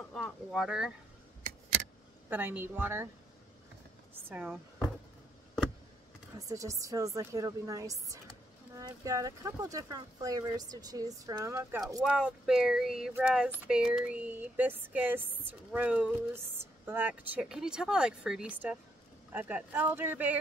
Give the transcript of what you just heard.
Want water, but I need water. So, plus it just feels like it'll be nice. And I've got a couple different flavors to choose from. I've got wild berry, raspberry, hibiscus, rose, black cherry. Can you tell I like fruity stuff? I've got elderberry.